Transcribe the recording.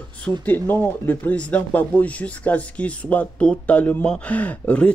Soutenons le président Gbagbo jusqu'à ce qu'il soit totalement